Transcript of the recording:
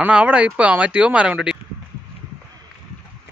അവിടെ ഇപ്പൊ മറ്റേ യുവമാരെ കൊണ്ട്.